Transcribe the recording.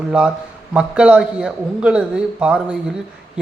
உள்ளார். மக்களாகிய உங்களது பார்வையில்.